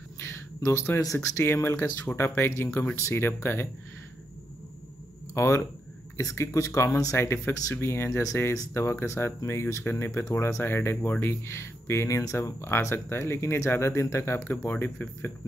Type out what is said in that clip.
दोस्तों, ये 60 ml का छोटा पैक जिंकोविट सिरप का है और इसके कुछ common side effects भी हैं, जैसे इस दवा के साथ में यूज करने पे थोड़ा सा headache, body pain इन सब आ सकता है, लेकिन ये ज़्यादा दिन तक आपके बॉडी पे इफेक्ट।